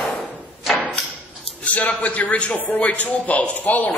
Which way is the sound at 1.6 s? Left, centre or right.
Left.